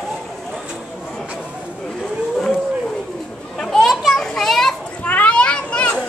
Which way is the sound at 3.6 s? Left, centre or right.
Centre.